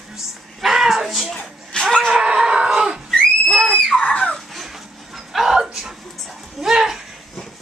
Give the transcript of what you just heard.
Ouch! Ah! Ouch!